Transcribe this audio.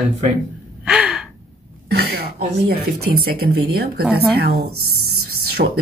Frame. Only a 15-second video because that's how short the